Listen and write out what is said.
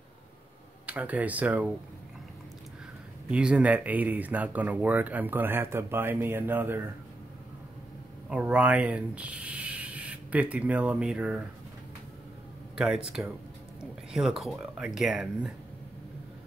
Okay, so using that 80 is not going to work. I'm going to have to buy me another Orion 50 millimeter guide scope helicoil again.